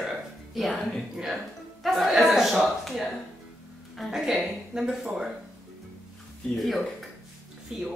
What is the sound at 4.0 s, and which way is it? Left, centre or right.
Speech, centre.